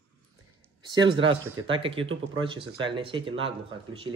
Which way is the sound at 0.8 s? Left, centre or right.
Centre.